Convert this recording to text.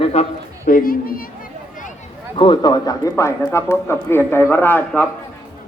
นะครับเป็น คู่ต่อจากนี้ไปนะครับพบกับเกรียงไกรวราชครับ